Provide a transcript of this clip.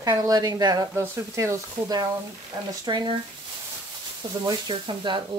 Kind of letting those sweet potatoes cool down on the strainer so the moisture comes out a